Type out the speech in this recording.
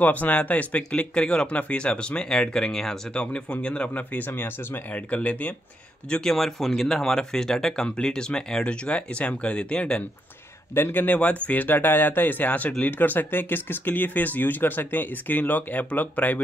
Option आया था, इस पर क्लिक करके और अपना फेस आप इसमें ऐड करेंगे यहाँ से। तो अपने फ़ोन के अंदर अपना फेस हम यहाँ से इसमें ऐड कर लेते हैं, तो जो कि हमारे फ़ोन के अंदर हमारा face data complete इसमें ऐड हो चुका है। इसे हम कर देते हैं डन। डन करने के बाद फेस डाटा आ जाता है, इसे यहाँ से डिलीट कर सकते हैं। किस किस के लिए फेस यूज कर सकते हैं, screen lock, app lock, private।